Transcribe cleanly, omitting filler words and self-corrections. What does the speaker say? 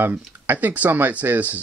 I think some might say this is